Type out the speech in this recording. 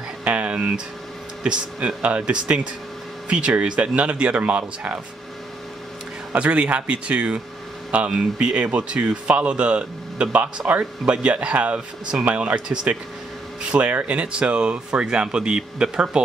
and distinct features that none of the other models have. I was really happy to be able to follow the box art, but yet have some of my own artistic flair in it. So, for example, the purple